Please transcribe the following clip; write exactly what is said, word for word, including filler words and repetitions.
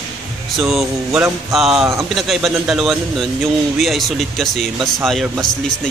So, walang, uh, ang pinagkaiba ng dalawa nun nun, yung We Isolate kasi, mas higher, mas least na.